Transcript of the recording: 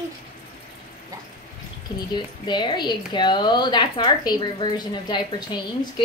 Can you do it? There you go. That's our favorite version of diaper change.